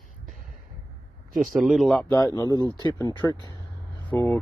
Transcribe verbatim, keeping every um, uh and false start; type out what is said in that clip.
Just a little update and a little tip and trick for